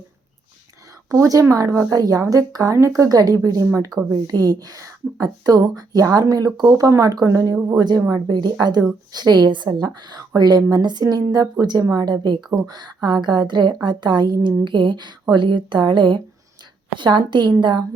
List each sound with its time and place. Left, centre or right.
1.1 s speech: right
8.3 s speech: right